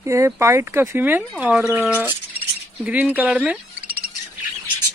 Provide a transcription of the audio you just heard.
ये पाइट का फीमेल और ग्रीन कलर में।